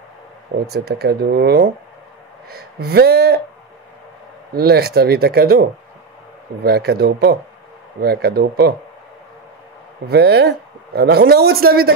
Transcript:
רוצה את הכדור, ולך תביא את הכדור. והכדור פה, והכדור פה. ואנחנו נרוץ להביא את